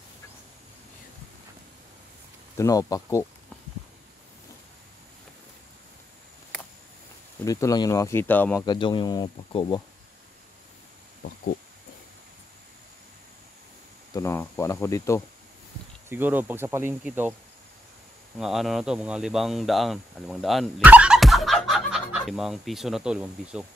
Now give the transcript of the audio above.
Ito na, oh, pako. So, dito lang yung makita mga kajong yung pako ba. Pako. Ito na, kuha na ko dito. Siguro pag sa palengke to, mga ano na to, mga 500, 500, 5 piso na to, 5 piso.